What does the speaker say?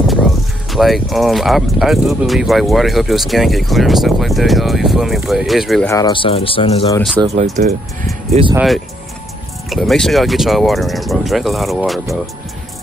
Bro. Like, I do believe like water help your skin get clear and stuff like that, y'all. You feel me? But it's really hot outside. The sun is out and stuff like that. It's hot. But make sure y'all get y'all water in, bro. Drink a lot of water, bro.